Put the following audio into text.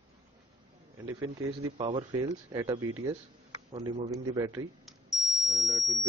And if in case the power fails at a BTS on removing the battery, an alert will be